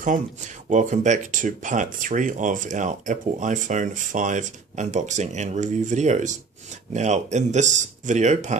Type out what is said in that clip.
Welcome back to part 3 of our Apple iPhone 5 unboxing and review videos. Now in this video, part